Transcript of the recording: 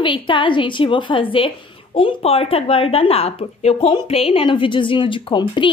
Aproveitar, gente, e vou fazer um porta-guardanapo. Eu comprei, né, no videozinho de comprinha.